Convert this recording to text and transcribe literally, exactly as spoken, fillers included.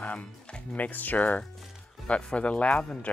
um, mixture. But for the lavender,